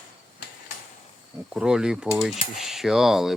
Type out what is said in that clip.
У кролів повичищали.